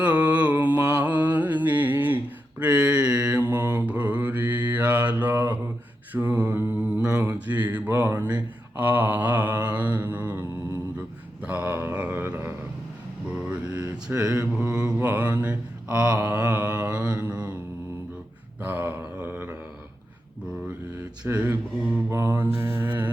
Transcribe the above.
মানি প্রেম ভরিয়া লহ শূন্য জীবনে আনন্দ ধারা বহিছে ভুবনে, আনন্দ ধারা বহিছে ভুবনে।